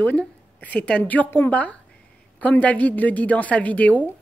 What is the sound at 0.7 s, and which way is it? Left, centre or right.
Speech, left.